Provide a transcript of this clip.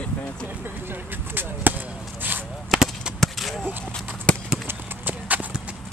Fancy.